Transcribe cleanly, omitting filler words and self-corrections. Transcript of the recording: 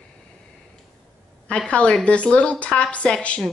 I colored this little top section